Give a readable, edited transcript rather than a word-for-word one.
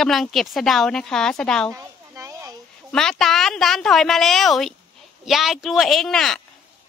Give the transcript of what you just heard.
กำลังเก็บสะเดานะคะสะเดา มาตาลตาลถอยมาเร็ว ยายกลัวเองน่ะ